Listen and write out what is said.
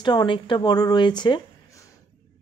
অনেকটা বড় রয়েছে।